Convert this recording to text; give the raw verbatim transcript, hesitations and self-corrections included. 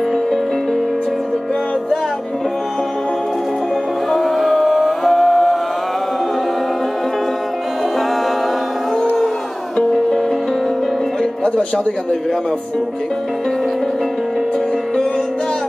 To the bird that Ok, là, tu vas chanter comme des vraiment fou, ok? To the bird that